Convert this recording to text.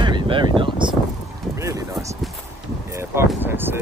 Very, very nice. Really nice. Yeah, parking fenced.